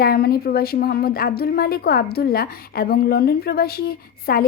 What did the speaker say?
Germany প্রবাসী মোহাম্মদ আব্দুল মালিক ও আবদুল্লাহ এবং London প্রবাসী।